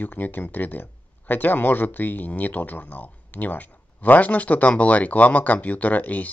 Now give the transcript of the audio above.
Duke Nukem 3D. Хотя, может, и не тот журнал, неважно. Важно, что там была реклама компьютера.